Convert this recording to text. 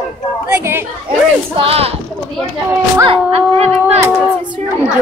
Okay. Erin, stop. What? I'm having fun.